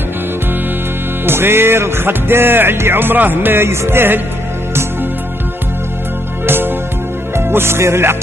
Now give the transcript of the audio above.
وغير الخداع اللي عمره ما يستاهل، وصغير العقل.